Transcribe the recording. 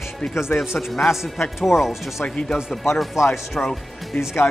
Because they have such massive pectorals, just like he does the butterfly stroke, these guys